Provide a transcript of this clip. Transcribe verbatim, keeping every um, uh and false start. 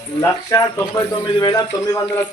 లక్ష తొంభై తొమ్మిది వేల తొమ్మిది వందల.